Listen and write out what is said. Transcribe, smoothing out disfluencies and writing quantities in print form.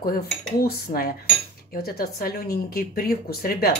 Такое вкусное. И вот этот солененький привкус. Ребят,